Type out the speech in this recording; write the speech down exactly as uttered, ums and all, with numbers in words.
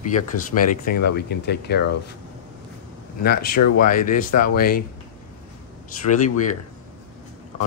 Be a cosmetic thing that we can take care of. Not sure why it is that way. It's really weird.